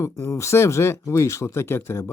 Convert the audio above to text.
Все вже вийшло так, як треба.